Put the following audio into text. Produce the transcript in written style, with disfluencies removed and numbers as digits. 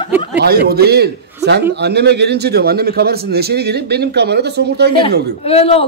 Hayır o değil. Sen anneme gelince diyorum, annemin kamerasında neşeli gelin, benim kamerada somurtan gelin oluyor. Öyle oldu.